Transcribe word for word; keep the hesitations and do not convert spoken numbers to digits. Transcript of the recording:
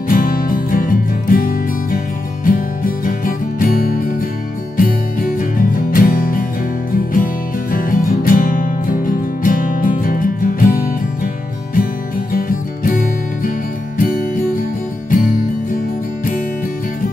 (no speech)